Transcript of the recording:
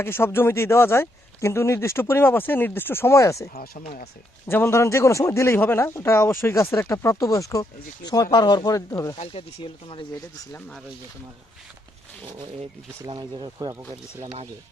বাকি সব জমিতেই দেওয়া যায়, কিন্তু নির্দিষ্ট পরিমাপ আছে, নির্দিষ্ট সময় আছে। হ্যাঁ, সময় আছে। যেমন ধরেন যে কোনো সময় দিলেই হবে না, ওটা অবশ্যই গাছের একটা প্রাপ্তবয়স্ক সময় পার হওয়ার পরে দিতে হবে। কালকে দিছি হলো তোমার এই যে এটা দিছিলাম, আর ওই যে তোমার দিছিলাম, এই যে খোয়া পোকা দিছিলাম আগে।